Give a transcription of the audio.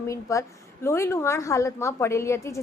જમીન પર લોહી લુહાણ હાલતમાં પડેલી હતી.